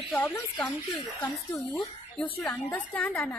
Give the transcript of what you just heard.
Problems comes to you, you should understand and.